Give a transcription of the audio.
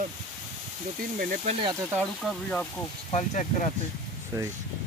2-3 महीने पहले आते तो आड़ू का भी आपको फल चेक कराते। सही।